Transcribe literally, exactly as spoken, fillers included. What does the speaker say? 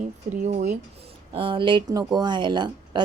Free होईल, late नको व्हायला.